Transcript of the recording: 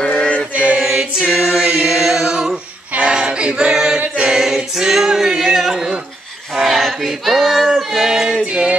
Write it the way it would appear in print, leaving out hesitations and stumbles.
Birthday to you. Happy birthday to you. Happy birthday, dear.